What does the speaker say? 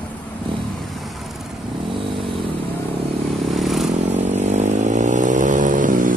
(no speech)